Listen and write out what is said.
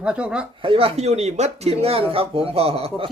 พาโชคเนาะ ให้ว่าอยู่นี่เบิดทีมงานครับผมพ่อ ครบ